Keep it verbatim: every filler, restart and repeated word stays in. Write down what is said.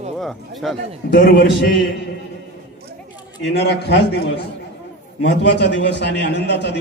वा, छान. दरवर्षी येणारा खास दिवस, महत्वाचा दिवस आणि आनंदाचा दिवस.